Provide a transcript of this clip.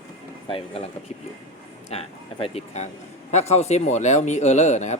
ไฟมันกำลังกระพริบอยู่ ให้ไฟติดค้าง ถ้าเข้า safe mode แล้วมี error นะครับ